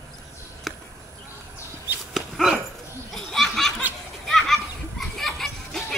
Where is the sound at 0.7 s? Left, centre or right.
Centre.